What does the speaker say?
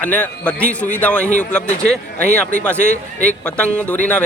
અને બધી સુવિધાઓ અહીં ઉપલબ્ધ છે. અહીં આપણી પાસે એક પતંગ દોરીના.